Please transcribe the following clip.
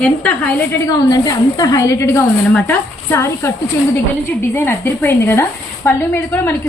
ఎంత హైలైటెడ్ గా ఉందంటే అంత హైలైటెడ్ గా ఉందన్నమాట. సారీ కట్టు చెంగు దగ్గర నుంచి డిజైన్ అదిరిపోయింది కదా. పళ్ళు మీద కూడా మనకి.